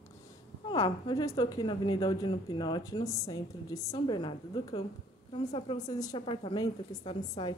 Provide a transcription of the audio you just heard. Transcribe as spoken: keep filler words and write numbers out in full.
Olá, hoje eu estou aqui na Avenida Aldino Pinotti, no centro de São Bernardo do Campo, para mostrar para vocês este apartamento que está no site.